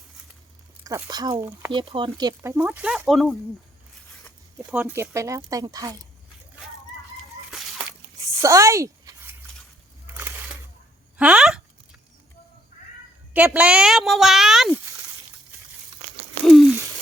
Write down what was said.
กระเพราเยพรเก็บไปหมดแล้ว โอ้นุ่น เยพรเก็บไปแล้วแตงไทย เสย ฮะ เก็บแล้วเมื่อวาน